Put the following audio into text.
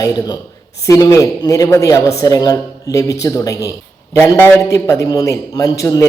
ആയിരുന്നു. സിനിമയിൽ നിരവധി അവസരങ്ങൾ ലഭിച്ചു തുടങ്ങി. 2013-ൽ മഞ്ജു.